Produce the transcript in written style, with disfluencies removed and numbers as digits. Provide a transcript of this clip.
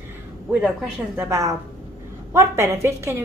With the questions about what benefit can you